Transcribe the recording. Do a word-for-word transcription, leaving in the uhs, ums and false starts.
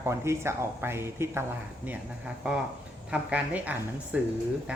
ก่อนที่จะออกไปที่ตลาดเนี่ยนะคะก็ทำการได้อ่านหนังสือนะ